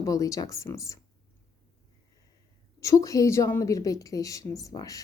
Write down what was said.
Çabalayacaksınız. Çok heyecanlı bir bekleyişiniz var.